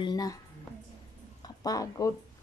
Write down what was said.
Na. Kapagod.